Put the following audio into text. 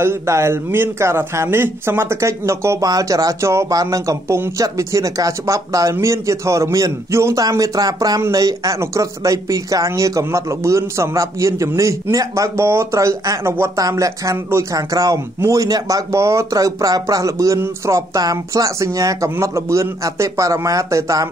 វដែលមានការដ្ឋាននេះ សមត្ថកិច្ចនគរបាលចរាចរណ៍បាននឹងកំពុងចាត់វិធានការច្បាប់ដែលមានជាធរមាន យោងតាមមាត្រា5នៃអនុក្រឹត្យស្តីពីការងារកំណត់ល្បឿនសម្រាប់យានជំនិះ។ អ្នកបើកបរត្រូវអនុវត្តតាមលក្ខខណ្ឌដូចខាងក្រោម។ 1 អ្នកបើកបរត្រូវប្រើប្រាស់ល្បឿនស្របតាមផ្លាកសញ្ញាកំណត់ល្បឿនអតិបរមាទៅតាម